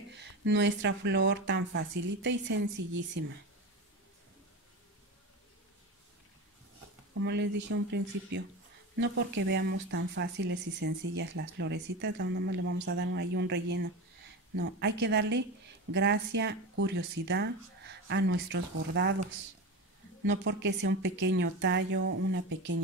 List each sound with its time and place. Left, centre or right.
0.1 s speech: right
7.2 s speech: right
20.2 s speech: right